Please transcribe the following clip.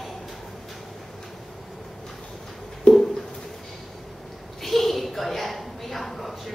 ก็ยังไม่ยอมกดใช่